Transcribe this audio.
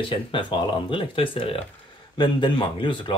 Kjent med fra alle andre leketøyserier. Men den mangler jo så klart.